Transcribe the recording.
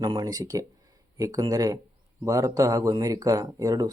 ನಮ್ಮ ಅನಿಸಿಕೆ. ಏಕೆಂದರೆ ಭಾರತ ಹಾಗೂ ಅಮೇರಿಕಾ ಎರಡು.